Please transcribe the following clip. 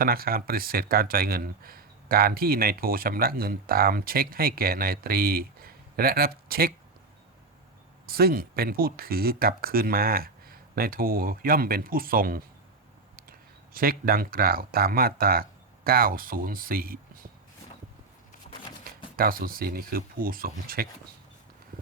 ธนาคารปฏิเสธการจ่ายเงิน การที่นายโทชำระเงินตามเช็คให้แก่นายตรี และรับเช็ค ซึ่งเป็นผู้ถือกลับคืนมา นายโทย่อมเป็นผู้ส่ง เช็คดังกล่าวตามมาตรา 904 904 นี่คือผู้ส่งเช็ค